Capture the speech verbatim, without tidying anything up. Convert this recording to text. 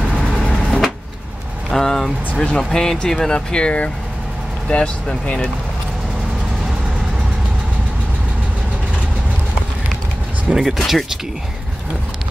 Um, it's original paint even up here. Dash has been painted. Just gonna get the church key.